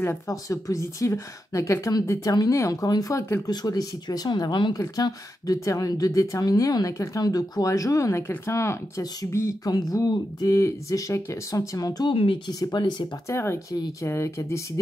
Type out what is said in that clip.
La force positive, on a quelqu'un de déterminé. Encore une fois, quelles que soient les situations, on a vraiment quelqu'un de déterminé, on a quelqu'un de courageux, on a quelqu'un qui a subi, comme vous, des échecs sentimentaux, mais qui ne s'est pas laissé par terre et qui a décidé.